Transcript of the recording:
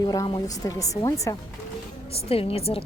Рамою в стилі сонця. Стильні дзеркала.